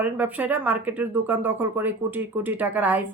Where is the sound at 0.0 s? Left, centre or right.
Centre.